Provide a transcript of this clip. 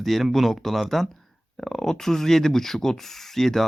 Diyelim bu noktalardan. 37,5, 37.